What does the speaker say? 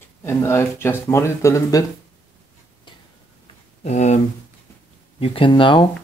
And I've just modded it a little bit. You can now